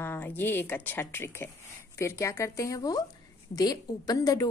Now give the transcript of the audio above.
ये एक अच्छा ट्रिक है। फिर क्या करते हैं वो? They open the door.